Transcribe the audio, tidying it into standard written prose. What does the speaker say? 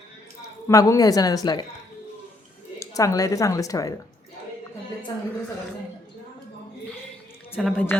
मागून घ्यायचं नाही तसलं काय. चांगलं आहे ते चांगलंच ठेवायचं. तब्येत चांगली तर सगळं चांगलं. चला, भज्या.